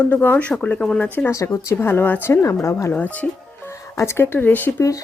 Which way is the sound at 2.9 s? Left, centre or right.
Centre.